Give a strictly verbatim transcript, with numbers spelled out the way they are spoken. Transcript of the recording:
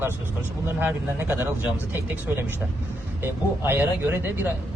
Söz konusu. Bunların her birinden ne kadar alacağımızı tek tek söylemişler. E, bu ayara göre de bir